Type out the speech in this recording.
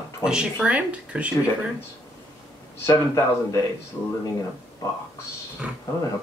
Is she framed? Could she be framed? 7,000 days living in a box. I live in a